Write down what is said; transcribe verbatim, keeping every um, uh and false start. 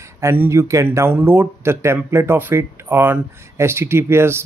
and you can download the template of it on H T T P S.